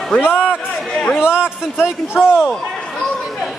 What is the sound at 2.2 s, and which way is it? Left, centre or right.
Speech, centre.